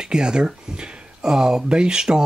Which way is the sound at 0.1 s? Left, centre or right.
Centre.